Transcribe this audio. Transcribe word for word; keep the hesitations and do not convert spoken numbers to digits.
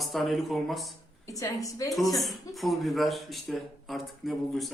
Hastanelik olmaz. İçen kişi belli. Tuz, pul biber, işte artık ne bulduysak.